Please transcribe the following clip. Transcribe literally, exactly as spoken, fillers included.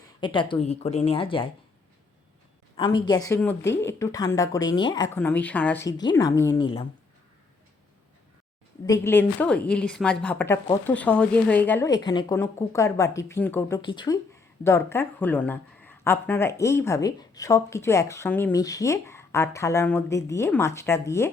এটা তৈরি করে নেওয়া যায়। আমি গ্যাসের মধ্যেই একটু ঠান্ডা করে নিয়ে এখন আমি সাঁড়াশি দিয়ে নামিয়ে নিলাম। দেখলেন তো ইলিশ মাছ ভাপাটা কত সহজে হয়ে গেল। এখানে কোনো কুকার বা টিফিন কৌটো কিছুই দরকার হলো না। আপনারা এইভাবে সব কিছু একসঙ্গে মিশিয়ে আর থালার মধ্যে দিয়ে মাছটা দিয়ে।